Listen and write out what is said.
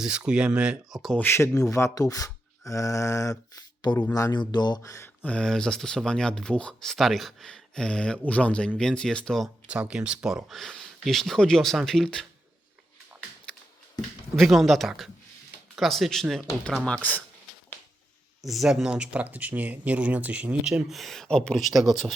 Zyskujemy około 7 watów w porównaniu do zastosowania dwóch starych urządzeń, więc jest to całkiem sporo. Jeśli chodzi o sam filtr, wygląda tak. Klasyczny Ultramax z zewnątrz, praktycznie nie różniący się niczym, oprócz tego, co